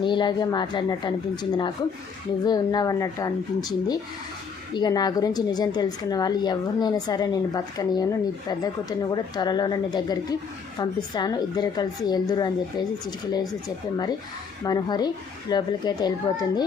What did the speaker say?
నీలాగే మాట్లాడినట్టు అనిపించింది నాకు, నువ్వే ఉన్నావన్నట్టు అనిపించింది. ఇక నా గురించి నిజం తెలుసుకున్న వాళ్ళు ఎవరినైనా సరే నేను బతకనీయను. నీ పెద్ద కూతుర్ని కూడా త్వరలోనే నీ దగ్గరికి పంపిస్తాను, ఇద్దరు కలిసి వెళ్దురు అని చెప్పేసి చిటికలేసి చెప్పి మరి మనోహరి లోపలికైతే వెళ్ళిపోతుంది.